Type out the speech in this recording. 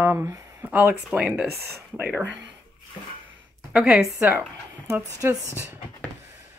I'll explain this later. Okay, so let's just